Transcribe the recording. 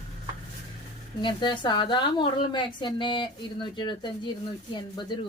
ഇങ്ങനത്തെ സാധാ model maxi തന്നെ 275, 280 രൂപ.